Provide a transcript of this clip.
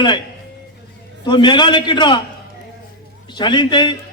आहे. तो mega lucky draw Shalinitai.